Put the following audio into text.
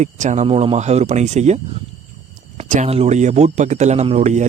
channel மூலமாக விற்பனை செய்ய சேனலுடைய போர்ட் பக்கத்தில் நம்மளுடைய